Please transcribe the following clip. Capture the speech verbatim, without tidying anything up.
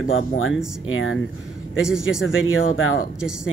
Loved ones, and this is just a video about just